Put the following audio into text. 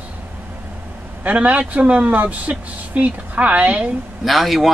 And a maximum of 6 feet high. Now he wants.